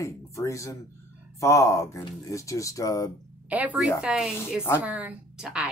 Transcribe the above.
Freezing fog, and it's just everything is turned to ice.